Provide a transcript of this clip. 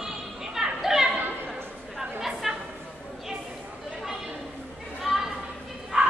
Hyvä, tule! Hyvä, tässä. Yes, tule.